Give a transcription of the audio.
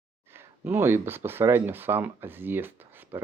Ну і безпосередньо сам з'їзд.